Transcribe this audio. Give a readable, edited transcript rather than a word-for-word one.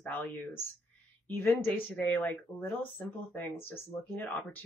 Values. Even day to day, like little simple things, just looking at opportunities.